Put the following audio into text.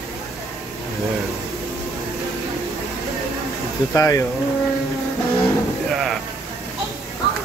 Ayan. Dito tayo. Yeah.